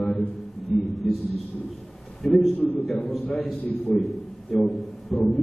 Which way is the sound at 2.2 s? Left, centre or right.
Centre.